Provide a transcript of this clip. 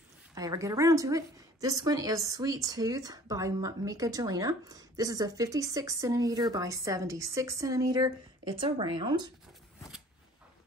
If I ever get around to it. This one is Sweet Tooth by Mika Jelena. This is a 56 centimeter by 76 centimeter. It's a round.